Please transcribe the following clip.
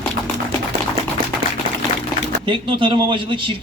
Tekno Tarım Havacılık Şirketi.